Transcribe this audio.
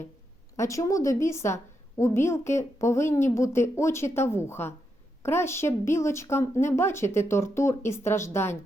А чому до біса у білки повинні бути очі та вуха? Краще б білочкам не бачити тортур і страждань.